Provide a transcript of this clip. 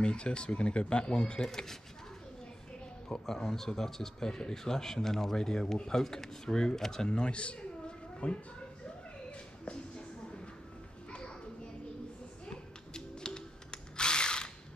So we're going to go back one click, pop that on so that is perfectly flush, and then our radio will poke through at a nice point.